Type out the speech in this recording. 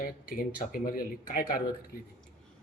ठिकाणी छापेमारी झाली, काय कारवाई केली?